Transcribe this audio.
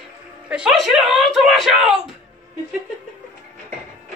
But she's not allowed to wash up!